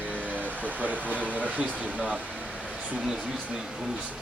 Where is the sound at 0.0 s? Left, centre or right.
Right.